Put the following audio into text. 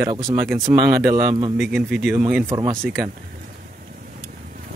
Biar aku semakin semangat dalam membuat video menginformasikan.